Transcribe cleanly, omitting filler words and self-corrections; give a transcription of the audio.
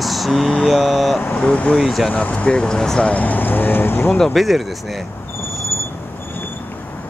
CRV じゃなくてごめんなさい、日本のベゼルですね。